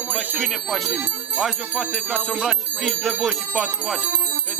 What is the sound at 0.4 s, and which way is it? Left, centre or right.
Speech, centre.